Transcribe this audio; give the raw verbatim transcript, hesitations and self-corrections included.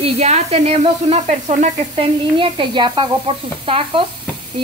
Y ya tenemos una persona que está en línea que ya pagó por sus tacos.